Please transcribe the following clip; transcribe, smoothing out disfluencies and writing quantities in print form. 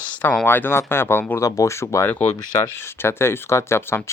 Tamam, aydınlatma yapalım. Burada boşluk bari koymuşlar. Çatıya üst kat yapsam.